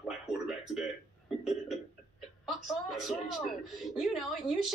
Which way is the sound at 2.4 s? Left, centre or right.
Centre.